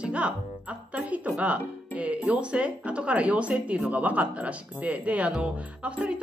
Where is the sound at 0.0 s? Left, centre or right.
Centre.